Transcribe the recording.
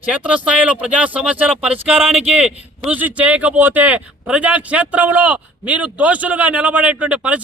క్షేత్రస్థాయిలో ప్రజా సమస్యల పరిష్కారానికి కృషి చేయకపోతే ప్రజాక్షేత్రంలో మీరు దోషులుగా నిలబడేటువంటి పరిస్థితి.